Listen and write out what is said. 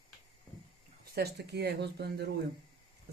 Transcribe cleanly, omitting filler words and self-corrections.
Все ж таки я його зблендерую.